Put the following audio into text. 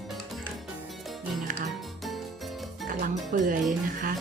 นี่นะคะ กำลังเปื่อยเลยนะคะ